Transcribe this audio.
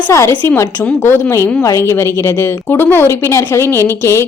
அரிசி மற்றும் கோதுமையும் வழங்கி வருகிறது. குடும்ப உறுப்பினர்களின் எண்ணிக்கையை